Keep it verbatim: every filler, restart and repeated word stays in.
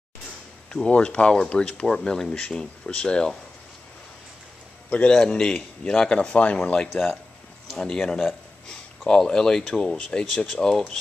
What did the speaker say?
Two horsepower Bridgeport milling machine for sale. Look at that knee. You're not gonna find one like that on the internet. Call L A Tools, eight six oh,